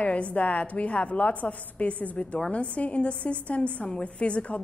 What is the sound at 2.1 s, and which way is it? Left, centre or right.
A woman's voice, left.